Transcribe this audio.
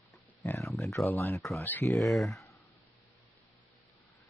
And I'm going to draw a line across here.